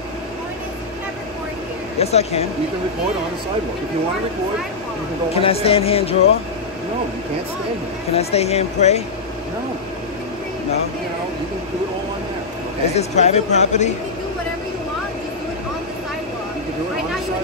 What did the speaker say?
You can't record here. Yes, I can. You can record on the sidewalk. If you want to record, you can go. Can I stand here and draw? No, you can't stand here. Can I stay here and pray? No. No. You know, you can do it all on there. Okay? Is this private property? You can do whatever you want. Just do it on the sidewalk. You can do it on the sidewalk.